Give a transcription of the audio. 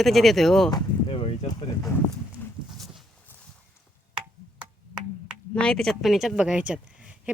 त्याच्यात येतोय हो. हे बघ, याच्यात पण येतो. नाही, त्याच्यात पण, याच्यात बघा, याच्यात. हे.